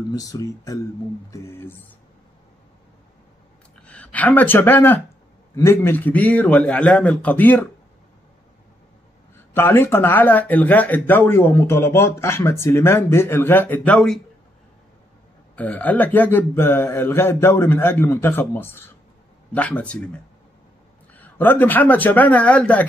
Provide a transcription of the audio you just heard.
المصري الممتاز. محمد شبانة النجم الكبير والإعلام القدير، تعليقا على إلغاء الدوري ومطالبات أحمد سليمان بإلغاء الدوري، قال لك يجب إلغاء الدوري من أجل منتخب مصر. ده أحمد سليمان. رد محمد شبانة قال ده.